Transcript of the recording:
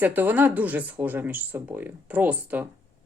То вона дуже схожа між собою. Просто.